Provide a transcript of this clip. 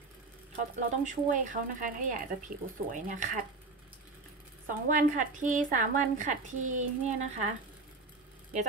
เราต้องช่วยเขานะคะ ถ้าอยากจะผิวสวยเนี่ยขัด 2 วันขัดที 3 วันขัดทีเนี่ยนะคะ เดี๋ยวจะ